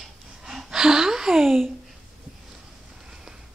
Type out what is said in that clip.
Hi.